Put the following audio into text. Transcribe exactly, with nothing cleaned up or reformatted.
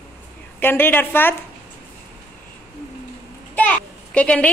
Can read Arfat? Okay, can read.